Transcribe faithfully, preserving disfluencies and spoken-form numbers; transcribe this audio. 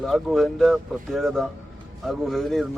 ആ ഗുഹേന്റെ പ്രത്യേകത, ആ ഗുഹയിൽ ഇരുന്ന്.